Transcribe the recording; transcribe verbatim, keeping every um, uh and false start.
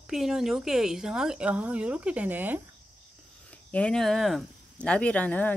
피는 여기에 이상하게, 아, 요렇게 되네. 얘는 나비라는.